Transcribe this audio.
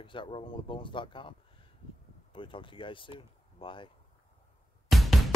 Check us out, rollingwiththebones.com. We'll talk to you guys soon. Bye.